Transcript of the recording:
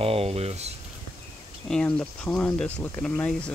All this. And the pond is looking amazing.